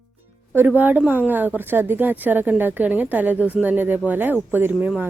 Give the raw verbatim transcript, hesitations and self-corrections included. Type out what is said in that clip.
ഒരുപാട് മാങ്ങ, കുറച്ചധികം അച്ചാറൊക്കെ ഉണ്ടാക്കുകയാണെങ്കിൽ തലേ ദിവസം തന്നെ ഇതേപോലെ ഉപ്പ് തിരുമ്മി മാങ്ങ.